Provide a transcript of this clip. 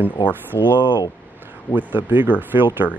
Or flow with the bigger filter.